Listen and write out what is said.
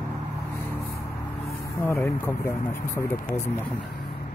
Ah, da hinten kommt wieder einer. Ich muss mal wieder Pause machen.